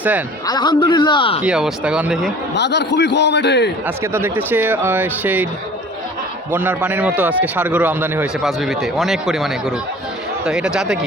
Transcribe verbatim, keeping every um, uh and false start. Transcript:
আলহামদুলিল্লাহ। কি অবস্থা কোন দেখি? বাজার খুবই কম এটে। আজকে তো দেখতেছি আহ, সেই বন্যার পানির মতো আজকে ষাঁড় গরু আমদানি হয়েছে পাঁচবিবিতে, অনেক পরিমাণে গরু। তো এটা যাতে কি?